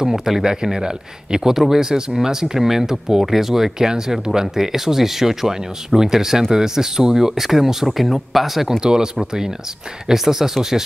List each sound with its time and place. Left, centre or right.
0.0 s speech: centre
8.6 s speech: centre